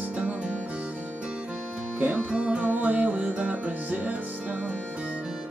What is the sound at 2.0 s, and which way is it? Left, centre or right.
Music, right.